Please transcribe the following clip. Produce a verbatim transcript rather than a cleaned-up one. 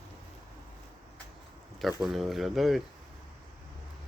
Так вони виглядають.